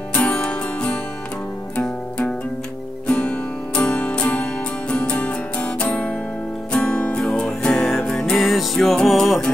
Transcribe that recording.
Your heaven is your